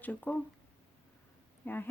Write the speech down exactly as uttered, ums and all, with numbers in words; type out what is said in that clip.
주고 그냥.